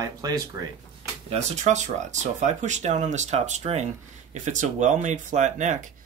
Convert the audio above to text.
It plays great. It has a truss rod, so if I push down on this top string, if it's a well-made flat neck,